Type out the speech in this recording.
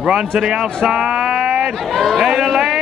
Run to the outside. And the lane.